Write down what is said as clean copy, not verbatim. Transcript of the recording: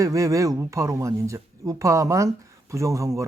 왜 우파만 부정선거라.